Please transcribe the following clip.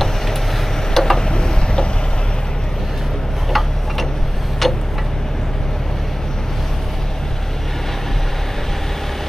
(no speech)